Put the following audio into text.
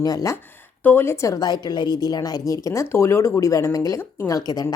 അല്ല, തോല് ചെറുതായിട്ടുള്ള രീതിയിലാണ് അരിഞ്ഞിരിക്കുന്നത്. തോലോട് കൂടി വേണമെങ്കിലും നിങ്ങൾക്കിത്.